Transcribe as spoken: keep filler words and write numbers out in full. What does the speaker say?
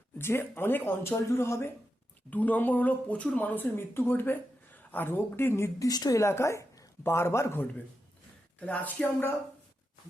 যে অনেক অঞ্চল জুড়ে হবে, দু নম্বর হলো প্রচুর মানুষের মৃত্যু ঘটবে, আর রোগটি নির্দিষ্ট এলাকায় বারবার ঘটবে। তাহলে আজকে আমরা।